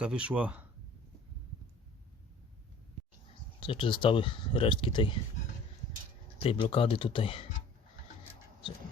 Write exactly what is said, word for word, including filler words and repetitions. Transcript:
Wyszła. Co jeszcze zostały resztki tej, tej blokady tutaj.